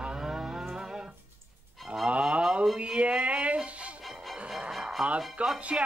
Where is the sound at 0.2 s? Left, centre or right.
Centre.